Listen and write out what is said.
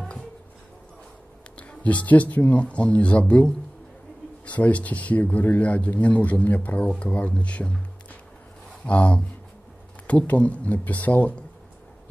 Естественно, он не забыл свои стихи в Гавриилиаде «Не нужен мне пророк и важный чин». А тут он написал.